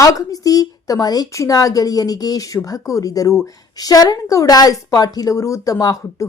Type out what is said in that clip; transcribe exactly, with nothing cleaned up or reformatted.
ಆಗಮಿಸಿ ತಮ್ಮ ನೆಚ್ಚಿನ ಗೆಳೆಯನಿಗೆ ಶುಭ ಕೋರಿದರು. ಶರಣಗೌಡ ಎಸ್ ಪಾಟೀಲ್ ಅವರು ತಮ್ಮ ಹುಟ್ಟು.